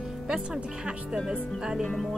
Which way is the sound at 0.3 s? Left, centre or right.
Centre.